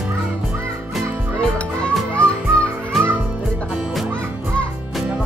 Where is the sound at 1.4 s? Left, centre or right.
Left.